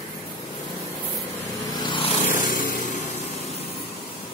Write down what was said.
(no speech)